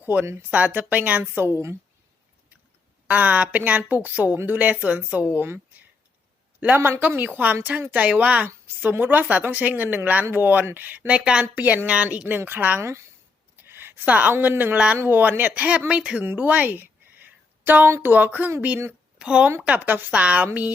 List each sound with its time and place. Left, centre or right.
0.0 s a woman's voice: right
3.1 s a woman's voice: centre
6.6 s a woman's voice: right
11.2 s a woman's voice: centre
11.4 s a woman's voice: right
12.8 s a woman's voice: right; by 16.2 s centre
16.2 s a sound: right
18.0 s a woman's voice: right
19.2 s a woman's voice: centre